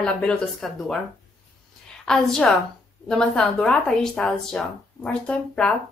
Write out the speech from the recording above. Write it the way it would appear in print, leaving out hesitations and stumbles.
Labello të skaduar. Asgjë. Domethënë, dhurata ishte asgjë. Vazhdojmë prapë.